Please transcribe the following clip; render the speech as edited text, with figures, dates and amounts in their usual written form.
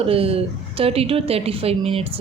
ஒரு 30 to 35 minutes.